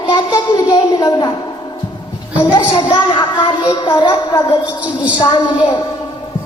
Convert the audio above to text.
त्यातच विजय मिळवणार. अंधश्रद्धा नाकारली तरच प्रगतीची दिशा मिळेल.